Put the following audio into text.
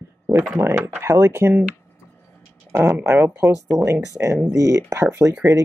With my Pelican. I will post the links in the Heartfully Creating